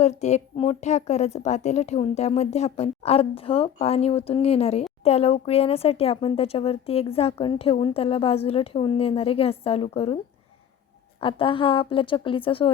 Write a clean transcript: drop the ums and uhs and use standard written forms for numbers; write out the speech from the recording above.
वरती एक मोठ्या आकाराचं पातेलं ठेवून त्यामध्ये आपण अर्ध पाणी ओतून घेणार आहे. त्याला उकळी येण्यासाठी आपण त्याच्यावरती एक झाकण ठेवून त्याला बाजूला ठेवून देणार आहे गॅस चालू करून. आता हा आपला चकलीचा.